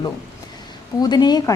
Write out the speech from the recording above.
പൂതനയെ.